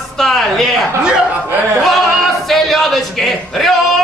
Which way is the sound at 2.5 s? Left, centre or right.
Centre.